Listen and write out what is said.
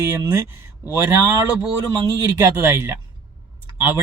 എന്ന് ഒരാൾ പോലും അംഗീകരിക്കാത്തതായില്ല.